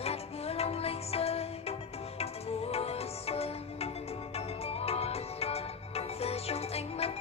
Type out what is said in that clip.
Hạt mưa long lanh rơi mùa xuân, và trong ánh mắt.